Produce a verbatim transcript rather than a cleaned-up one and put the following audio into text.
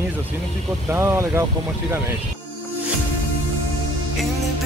Assim, não ficou tão legal como antigamente.